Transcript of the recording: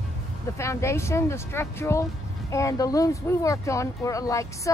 The foundation, the structural, and the looms we worked on were like so.